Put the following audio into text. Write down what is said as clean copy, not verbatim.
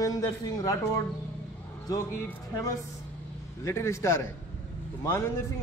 मानवेंद्र सिंह राठौड़ जो कि famous little star है। तो मानवेंद्र सिंह।